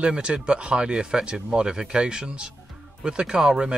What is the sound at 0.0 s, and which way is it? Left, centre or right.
Speech, right.